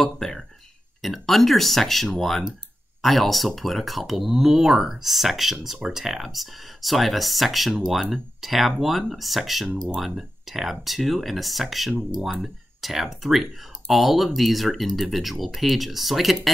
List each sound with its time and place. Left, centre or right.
0.0 s speech: centre
5.8 s speech: centre
6.0 s speech: centre